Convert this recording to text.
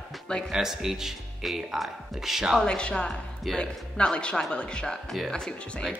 Like S-H-A-I. Like shy. Oh, like shy. Yeah. Like, not like shy, but like shy. Yeah. I see what you're saying.